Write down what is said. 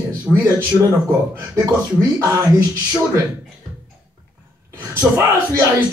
We the children of God, because we are his children. So far as we are his